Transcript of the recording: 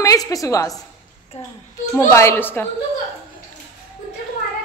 मेज पे सुहास मोबाइल उसका।